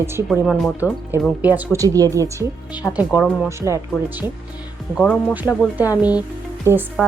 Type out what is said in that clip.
পরিমাণ মতো এবং পেঁয়াজ কুচি দিয়ে দিয়েছি, সাথে গরম মশলা অ্যাড করেছি। গরম মশলা বলতে আমি তেজপাত।